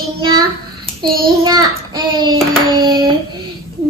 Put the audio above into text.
Telinga.